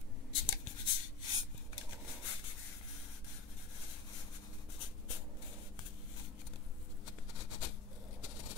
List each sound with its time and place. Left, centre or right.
0.3 s writing: left
4.7 s writing: left
7.1 s a sound: left